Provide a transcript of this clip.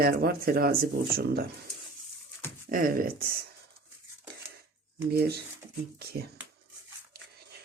Var terazi burcunda. Evet. 1, 2.